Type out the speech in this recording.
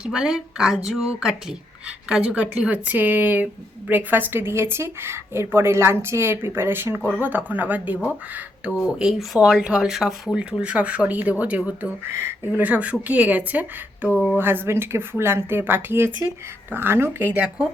কি বলে কাজু কাটলি, কাজু কাটলি হচ্ছে ব্রেকফাস্টে দিয়েছি। এরপরে লাঞ্চের প্রিপারেশন করব, তখন আবার দেব। তো এই ফল টল সব ফুল টুল সব সরিয়ে দেবো, যেহেতু এগুলো সব শুকিয়ে গেছে। তো হাজব্যান্ডকে ফুল আনতে পাঠিয়েছি, তো আনুক। এই দেখো।